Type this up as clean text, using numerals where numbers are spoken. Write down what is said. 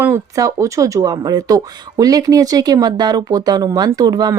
પણ ઉત્સાહ ઓછો જોવા મળ્યો હતો. ઉલ્લેખનીય છે કે મતદારો પોતાનું મન તોડવા.